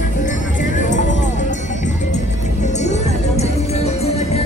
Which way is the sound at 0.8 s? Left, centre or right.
Left.